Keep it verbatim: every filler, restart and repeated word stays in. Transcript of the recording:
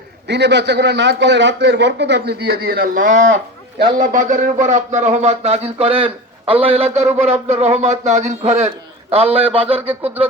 দিনে বেচাকেনা না করে রাতের বরকত আপনি দিয়ে দিয়েন আল্লাহ। আল্লাহ, বাজারের উপর আপনার রহমত নাজিল করেন। আল্লাহ, এলাকার উপর আপনার রহমত নাজিল করেন। আল্লাহ, বাজারকে কুদরত।